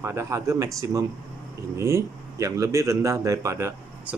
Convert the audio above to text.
Pada harga maksimum ini yang lebih rendah daripada.